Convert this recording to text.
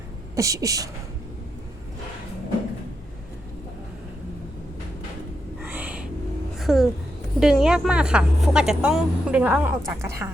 คือดึงยากมากค่ะ ฟุกอาจจะต้องดึงแล้วเอาออกจากกระถาง